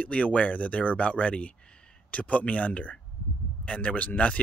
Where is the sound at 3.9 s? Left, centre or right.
Left.